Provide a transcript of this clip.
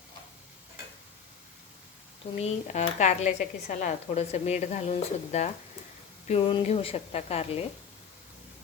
तुम्ही कारल्याच्या किसाला थोडंसं मीठ घालूनसुद्धा पिळून घेऊ शकता कारले.